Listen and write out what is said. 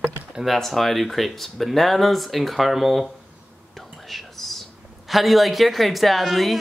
And that's how I do crepes. Bananas and caramel. Delicious. How do you like your crepes, Adley?